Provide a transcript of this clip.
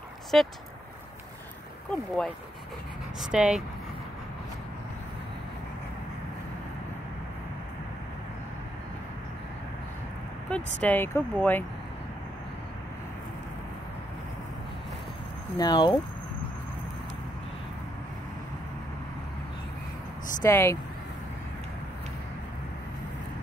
Sit. Good boy. Stay. Good stay. Good boy. No. Stay.